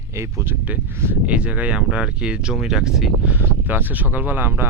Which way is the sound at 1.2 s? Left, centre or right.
Centre.